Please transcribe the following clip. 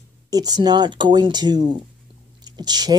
It's not going to change.